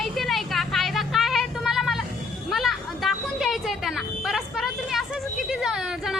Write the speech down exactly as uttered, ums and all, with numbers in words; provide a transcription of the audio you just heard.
माहिती नाही का? कायदा काय आहे तुम्हाला? मला मला दाखवून द्यायचं आहे त्यांना. परस्पर तुम्ही असंच किती ज- जणांना.